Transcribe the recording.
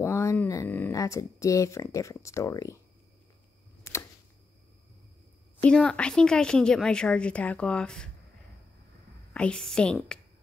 1, then that's a different story. You know, I think I can get my charge attack off. I think.